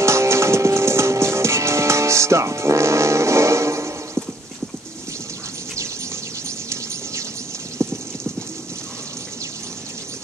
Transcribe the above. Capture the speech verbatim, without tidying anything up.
Stop.